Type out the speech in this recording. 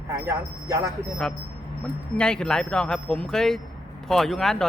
หางยาวยาวลากขึ้นแน่นอน ครับ มันใหญ่ขึ้นหลายพี่น้องครับ ผมเคยพออยู่งานดอน